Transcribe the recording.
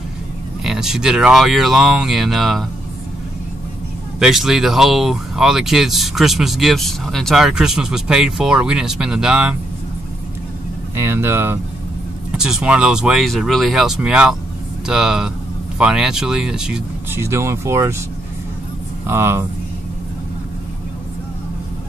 And she did it all year long, and basically all the kids' Christmas gifts, entire Christmas was paid for. We didn't spend a dime. And it's just one of those ways that really helps me out financially that she's doing for us.